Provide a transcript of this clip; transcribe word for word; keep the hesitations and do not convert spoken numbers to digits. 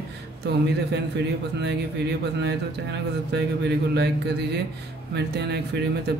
तो उम्मीद है फ्रेंड्स वीडियो पसंद आएगी। वीडियो पसंद आए तो चैनल को सब्सक्राइब कर वीडियो को लाइक कर दीजिए। मिलते हैं नेक्स्ट वीडियो में, तब।